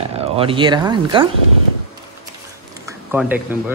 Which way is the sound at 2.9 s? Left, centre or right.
Centre.